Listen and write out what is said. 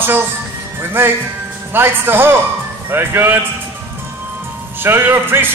Marshals, with me, Knights to ho! Very good. Show your appreciation.